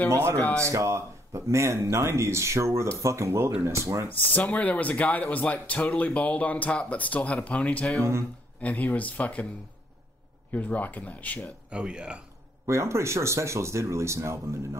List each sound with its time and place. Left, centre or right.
0.1 s speech: right
4.1 s speech: left
8.0 s speech: right
8.5 s speech: left
10.5 s speech: left
11.7 s speech: centre
12.6 s speech: right